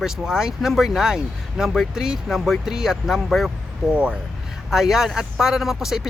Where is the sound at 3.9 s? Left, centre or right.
Centre.